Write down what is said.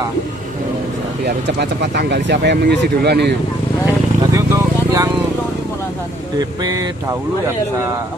Biar cepat-cepat tanggal siapa yang mengisi duluan ini. Jadi untuk yang DP dahulu ya bisa.